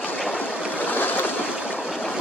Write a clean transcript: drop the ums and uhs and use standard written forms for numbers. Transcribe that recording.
(no speech)